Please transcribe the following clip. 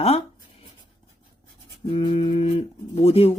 못 외우고.